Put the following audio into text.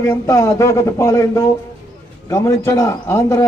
ఎంత అధోగతి పాలైందో గమనించిన ఆంధ్ర.